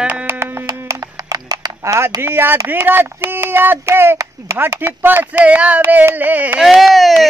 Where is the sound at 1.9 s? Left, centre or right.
Right.